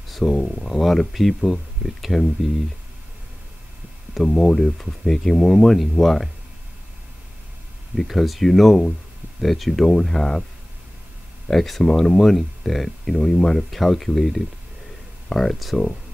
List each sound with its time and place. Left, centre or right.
0.1 s a sound: centre
0.4 s speech: centre
0.7 s speech: centre
4.1 s speech: centre
7.9 s speech: centre
11.4 s speech: centre